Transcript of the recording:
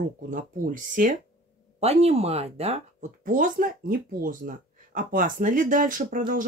Руку на пульсе, понимать, да, вот поздно, не поздно, опасно ли дальше продолжать.